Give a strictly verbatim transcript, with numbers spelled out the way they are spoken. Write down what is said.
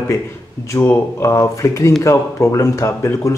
पे जो फ्लिकरिंग का प्रॉब्लम था बिल्कुल।